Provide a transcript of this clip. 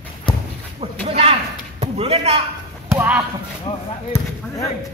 Wah, besar. Kumpul tak? Wah.